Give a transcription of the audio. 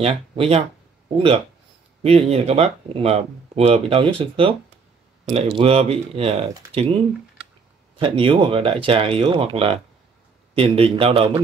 Nhá, với nhau cũng được. Ví dụ như là các bác mà vừa bị đau nhức xương khớp, lại vừa bị chứng thận yếu hoặc là đại tràng yếu hoặc là tiền đình đau đầu mất.